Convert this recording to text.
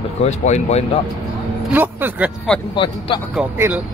Mergo wis poin-poin tok. Wis poin-poin tok, gokil.